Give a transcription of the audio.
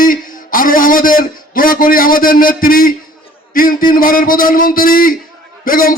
আরো আমাদের দোয়া করি আমাদের নেত্রী তিনবারের প্রধানমন্ত্রী বেগম।